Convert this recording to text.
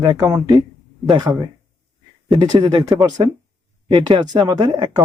অ্যাকাউন্টটি দেখাবে। নিচে যে দেখতে পাচ্ছেন, এটি আছে আমাদের।